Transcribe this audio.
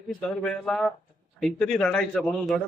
की दरवेळेला काहीतरी रडायचं म्हणून रडत.